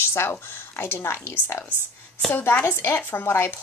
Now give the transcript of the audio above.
So I did not use those. So that is it from what I